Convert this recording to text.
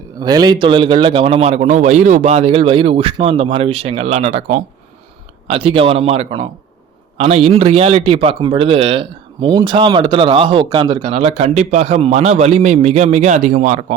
வேலை தொழில்களில் கவனமாக இருக்கணும். வயிறு உபாதைகள், வயிறு உஷ்ணம், இந்த மாதிரி விஷயங்கள்லாம் நடக்கும். அதி கவனமாக இருக்கணும். ஆனால் இன் ரியாலிட்டி பார்க்கும் பொழுது மூன்றாம் இடத்துல ராகு உட்காந்துருக்கனால கண்டிப்பாக மன வலிமை மிக மிக அதிகமாக இருக்கும்.